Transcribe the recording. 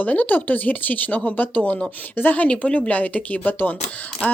Ну, тобто з гірчичного батону. Взагалі полюбляю такий батон.